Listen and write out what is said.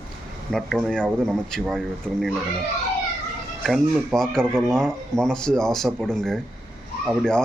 நற்றுணையாவது நமச்சிவாய. திருநீலகண்டம். கண்ணு பார்க்குறதெல்லாம் மனசு ஆசைப்படுங்க. அப்படி.